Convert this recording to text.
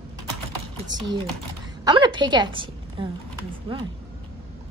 It's you. I'm gonna pickaxe you. Oh, never mind.